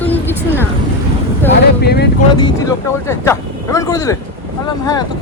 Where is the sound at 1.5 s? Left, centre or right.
Left.